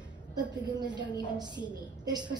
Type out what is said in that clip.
Look, the Goombas don't even see me. They're supposed